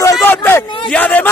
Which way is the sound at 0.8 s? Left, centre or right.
Centre.